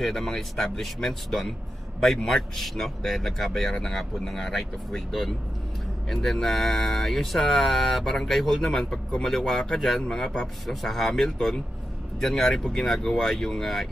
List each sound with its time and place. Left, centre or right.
0.0 s a man's voice: centre
10.0 s speech: centre
10.4 s a man's voice: centre